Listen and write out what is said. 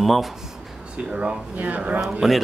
Mouth. See around. Yeah, around. Only.